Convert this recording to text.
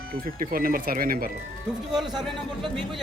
254 number survey నెంబర్లో. 254 survey నెంబర్లో మేము.